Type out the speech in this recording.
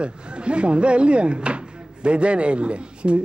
Şu anda 50 yani. Beden 50. Şimdi.